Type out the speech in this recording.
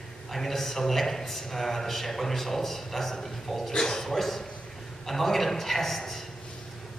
I'm going to select the SharePoint results. That's the default result source. I'm now going to test.